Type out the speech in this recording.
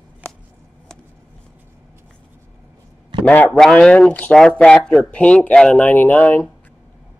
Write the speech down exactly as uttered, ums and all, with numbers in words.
Matt Ryan, Star Factor Pink out of ninety-nine.